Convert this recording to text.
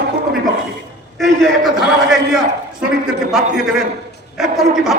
সম্পূর্ণ বিপক্ষে। এই যে একটা ধারা লাগাই দিয়া শ্রমিকদেরকে বাদ দিয়ে দিলেন, একবারও কি?